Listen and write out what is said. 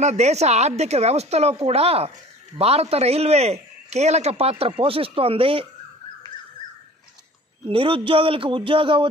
మన దేశ ఆర్థిక వ్యవస్థలో కూడా భారత రైల్వే కీలక పాత్ర పోషిస్తోంది. నిరుద్యోగులకు ఉద్యోగ.